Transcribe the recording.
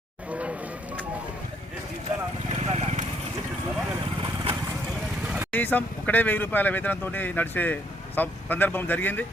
కనీసం ఒకటే 1000 రూపాయల వేతనంతో నడిచే సందర్భం జరిగింది.